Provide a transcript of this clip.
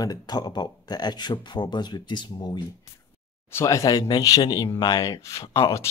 Going to talk about the actual problems with this movie. So as I mentioned in my out of